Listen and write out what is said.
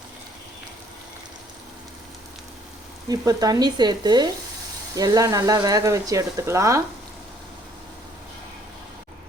இப்போ தண்ணி சேர்த்து எல்லாம் நல்லா வேக வச்சு எடுத்துக்கலாம்.